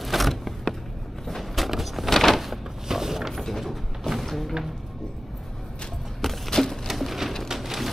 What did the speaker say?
Probably won't fit.